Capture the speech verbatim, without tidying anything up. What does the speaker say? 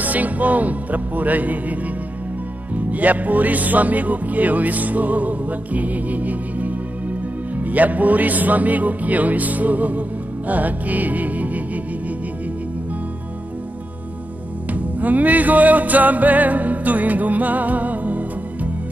Se encontra por aí. E é por isso, amigo, que eu estou aqui. E é por isso, amigo, que eu estou aqui. Amigo, eu também tô indo mal.